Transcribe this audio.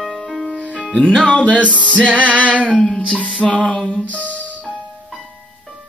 And all the centerfolds.